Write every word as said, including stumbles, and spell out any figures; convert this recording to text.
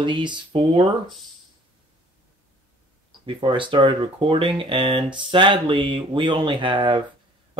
These four before I started recording, and sadly we only have